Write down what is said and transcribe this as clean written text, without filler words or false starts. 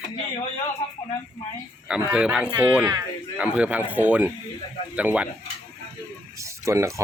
อำเภอพังโคน อำเภอพังโคน จังหวัด สกลนคร